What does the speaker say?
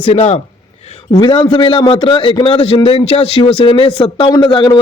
शिवसेना. विधानसभेला मात्र एकनाथ शिंदेच्या शिवसेनेने 57 जागांवर.